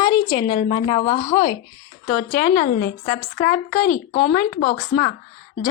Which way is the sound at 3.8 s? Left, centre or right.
Left.